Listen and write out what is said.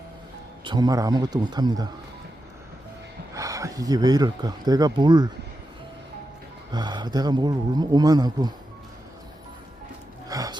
정말 아무것도 못합니다. 이게 왜 이럴까? 내가 뭘 오만하고.